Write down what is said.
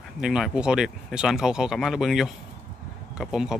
เด็กน้อยผู้เขาได้สอนเขา เขาก็มาเบิ่งอยู่ ครับผม ขอบ